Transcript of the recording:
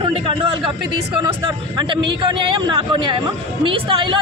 నుండి కండువాలు కప్పి తీసుకొని వస్తారు. అంటే మీకో న్యాయం, నాకో న్యాయమా? మీ స్థాయిలో.